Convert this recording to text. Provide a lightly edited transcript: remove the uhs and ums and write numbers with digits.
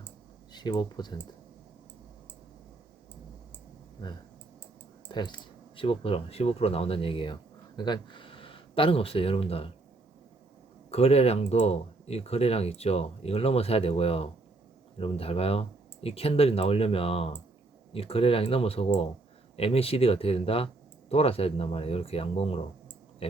15%. 네. 패스. 15%, 15% 나온다는 얘기예요. 그러니까 다른 거 없어요, 여러분들. 거래량도 이 거래량 있죠. 이걸 넘어서야 되고요. 여러분 잘 봐요. 이 캔들이 나오려면 이 거래량이 넘어서고 MACD가 어떻게 된다? 돌아서야 된단 말이에요. 이렇게 양봉으로.